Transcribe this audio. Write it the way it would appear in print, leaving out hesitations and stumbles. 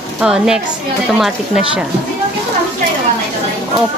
Oh, next. Automatic na siya. Off.